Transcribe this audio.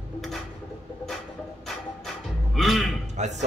맛있어.